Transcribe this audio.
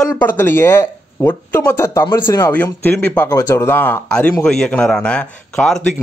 படத்திலேயே ஒட்டுமொத்த தமிழ் சினிமாவையும் திரும்பி பார்க்க வச்சவர் தான் அறிமுக இயக்குனரான கார்த்திக்.